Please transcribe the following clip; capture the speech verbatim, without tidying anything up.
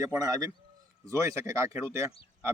એ પણ આવીને જોઈ શકે કે આ ખેડૂતે આ.